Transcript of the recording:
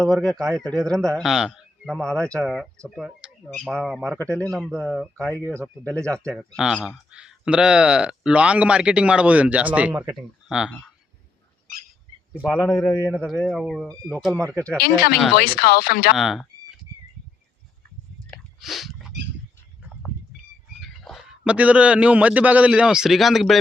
ವರೆಗೆ ಕಾಯಿ ತಡೆಯೋದ್ರಿಂದ ನಮ್ಮ ಆದಾಯ ಸ್ವಲ್ಪ ಮಾರುಕಟ್ಟೆಯಲ್ಲಿ ನಮ್ದು ಕಾಯಿಗೆ ಸ್ವಲ್ಪ ಬೆಲೆ ಜಾಸ್ತಿ ಆಗುತ್ತೆ. ಹಾಂ ಹಾಂ ಅಂದ್ರೆ ಲಾಂಗ್ ಮಾರ್ಕೆಟಿಂಗ್ ಮಾಡ್ಬೋದು ಏನ್ ಜಾಸ್ತಿ? Long marketing. ಹಾಂ ಹಾಂ ಈ ಬಾಲಾನಗರ ಏನಿದಾವೆ, ಅವು local market. Incoming voice call from ಮತ್ತು ಇದ್ರ ನೀವು ಮಧ್ಯಭಾಗದಲ್ಲಿ ಇದಾವ ಶ್ರೀಗಂಧ ಬೆಳೆ.